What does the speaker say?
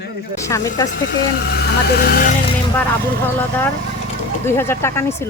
স্বামীর কাছ থেকে আমাদের ইউনিয়নের মেম্বার আবুল হাওলাদার 2000 টাকা নিছিল।